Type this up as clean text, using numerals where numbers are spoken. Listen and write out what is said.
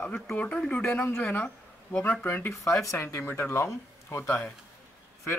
अब जो total duodenum जो है ना वो अपना 25 सेंटीमीटर लॉन्ग होता है। फिर।